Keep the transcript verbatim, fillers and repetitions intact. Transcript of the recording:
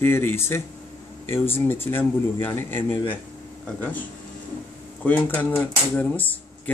Diğeri ise Eosin Metilen Blue yani E M B agar. Koyun kanı agarımız.